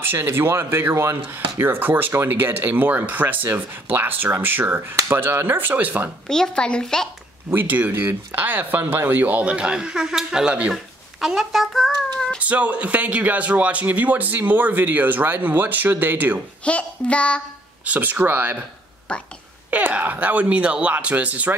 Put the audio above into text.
If you want a bigger one, you're of course going to get a more impressive blaster, I'm sure. But Nerf's always fun. We have fun with it. We do, dude. I have fun playing with you all the time. I love you. I love the car. So, thank you guys for watching. If you want to see more videos, Ryden, what should they do? Hit the subscribe button. Yeah, that would mean a lot to us. It's right.